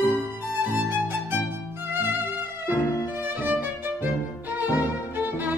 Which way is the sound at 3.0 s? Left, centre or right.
Right.